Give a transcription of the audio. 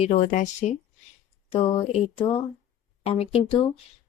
রোদ আসে। তো এই তো আমি কিন্তু।